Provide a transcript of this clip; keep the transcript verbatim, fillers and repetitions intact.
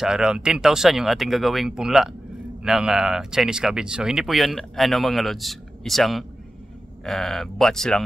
Around ten thousand yung ating gagawing punla ng uh, Chinese cabbage. So hindi po yun ano mga lods, isang uh, batch lang.